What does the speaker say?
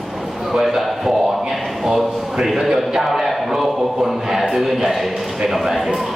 บริษัทฟอร์ดเงี้ยโอ้ผลิตรถยนต์เจ้าแรกของโลกคนแห่ซื้อกันใหญ่ได้กำไรเยอะ